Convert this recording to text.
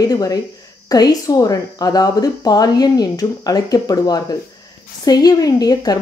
வரை கைசோரன் அதாவது பால்யன் என்றும் அழைக்கப்படுவார்கள். செய்ய வேண்டிய.